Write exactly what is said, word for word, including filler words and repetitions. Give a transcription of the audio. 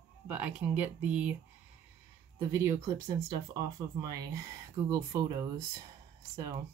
But I can get the, the video clips and stuff off of my Google Photos. So.